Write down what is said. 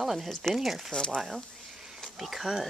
Helen has been here for a while because